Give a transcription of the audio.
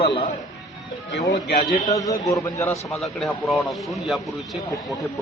केवळ गॅजेटच गोरबंजारा समाजाकडे हा पुरावा नसून यापूर्वीचे खूप मोठे.